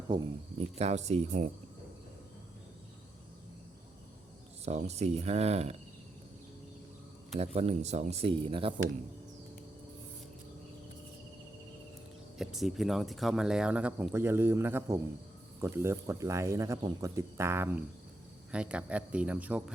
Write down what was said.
ผมมี 946 245 และก็ 124 นะครับผม FC พี่น้องที่เข้ามาแล้วนะครับผมก็อย่าลืมนะครับผมกด love กดไลค์นะครับผมกดติดตาม ให้กับแอดตีนำโชค